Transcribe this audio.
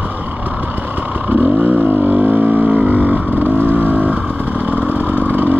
(no speech)